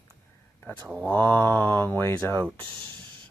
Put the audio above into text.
That's a long ways out.